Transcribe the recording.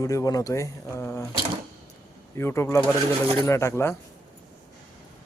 Video बनवतो आहे. यूट्यूबला बऱ्याच वेळेला व्हिडिओ नाही टाकला.